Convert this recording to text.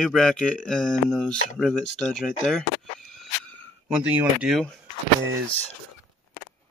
New bracket and those rivet studs right there. One thing you want to do is